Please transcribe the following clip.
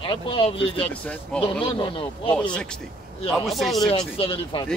I probably get 50%? No. Probably 60. Yeah, I would say 60. 75.